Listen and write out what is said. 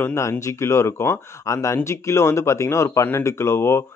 வந்து 5 கிலோ இருக்கும். அந்த 5 கிலோ வந்து பார்த்திங்கன்னா ஒரு 12 கிலோவோ.